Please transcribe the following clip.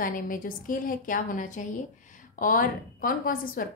गाने में जो स्केल है क्या होना चाहिए और कौन कौन से स्वर।